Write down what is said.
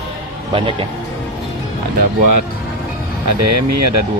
Banyak ya. Ada buat HDMI ada 2.